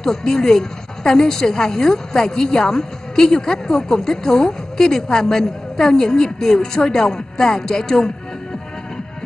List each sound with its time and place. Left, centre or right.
0.0 s a woman's voice: centre